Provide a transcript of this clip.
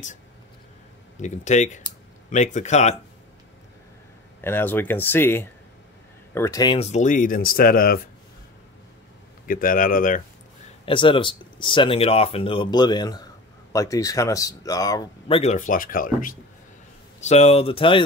You can make the cut, and as we can see, it retains the lead instead of, get that out of there, instead of sending it off into oblivion like these kind of regular flush cutters. So to tell you